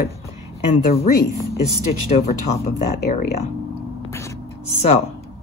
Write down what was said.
And the wreath is stitched over top of that area. So.